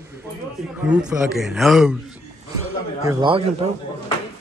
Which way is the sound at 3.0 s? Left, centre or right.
Centre.